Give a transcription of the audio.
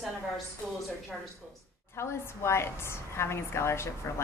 Of our schools are charter schools. Tell us what having a scholarship for